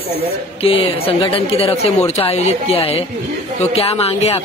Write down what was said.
के संगठन की तरफ से मोर्चा आयोजित किया है, तो क्या मांगे?